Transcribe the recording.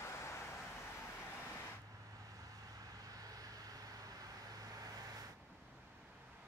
(no speech)